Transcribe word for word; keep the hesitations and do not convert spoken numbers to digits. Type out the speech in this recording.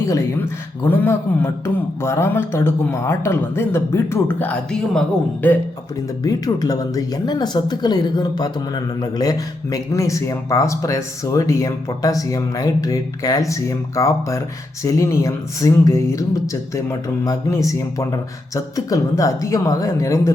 நோய்களையும் குணமாக்கும் மற்றும் வராமல் தடுக்கும் ஆற்றல் வந்து இந்த பீட்ரூட்டுக்கு அதிகமாக உண்டு. அப்படி இந்த பீட்ரூட்டில் வந்து என்னென்ன சத்துக்கள் இருக்குதுன்னு பார்த்தோம்னா நண்பர்களே, magnesium, phosphorus, sodium, potassium, nitrate, calcium, copper, selenium, zinc, இரும்புச்சத்து மற்றும் மக்னீசியம் போன்ற சத்துக்கள் வந்து அதிகமாக நிறைந்து.